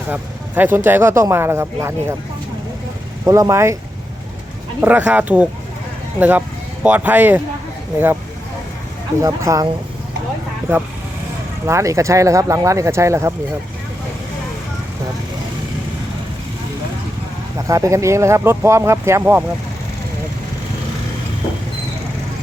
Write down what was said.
ครับใครสนใจก็ต้องมาแล้วครับร้านนี้ครับ ผลไม้ ราคาถูก นะครับ ปลอดภัยนะครับ นี่ครับคาง นะครับ ร้านเอกชัยแล้วครับ หลังร้านเอกชัยแล้วครับนี่ครับ ครับ ราคาเป็นกันเองแล้วครับรถพร้อมครับแถมพร้อมครับ